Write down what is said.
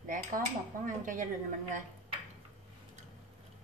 Để có một món ăn cho gia đình mình rồi.